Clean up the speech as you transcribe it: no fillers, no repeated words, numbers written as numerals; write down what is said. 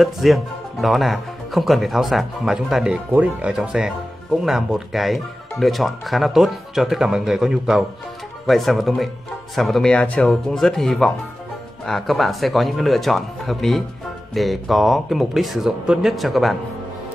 Rất riêng, đó là không cần phải tháo sạc mà chúng ta để cố định ở trong xe, cũng là một cái lựa chọn khá là tốt cho tất cả mọi người có nhu cầu. Vậy sản phẩm Tommy Á Châu cũng rất hy vọng các bạn sẽ có những cái lựa chọn hợp lý để có cái mục đích sử dụng tốt nhất cho các bạn.